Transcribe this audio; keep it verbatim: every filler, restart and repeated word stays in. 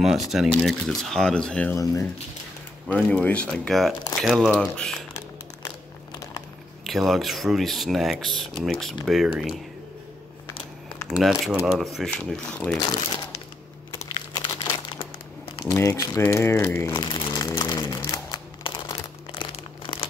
I'm not standing there because it's hot as hell in there. But anyways, I got Kellogg's, Kellogg's Fruity Snacks Mixed Berry. Natural and artificially flavored. Mixed berry, yeah.